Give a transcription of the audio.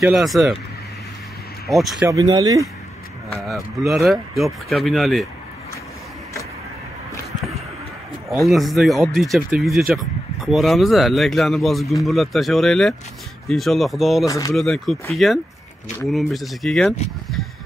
Ikkalasi ochiq kabinali, bulari yopiq kabinali. Oldin sizlarga oddiycha bitta videocha qilib yuboramiz, layklarni bosib gumburlatib tashlayveraylik. Inshaalloh, xudo xohlasa, bulardan ko'p kelgan, 10-15 tacha kelgan.